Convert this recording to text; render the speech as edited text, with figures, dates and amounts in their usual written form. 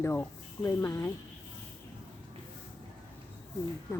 ดอกกล้วยไม้ น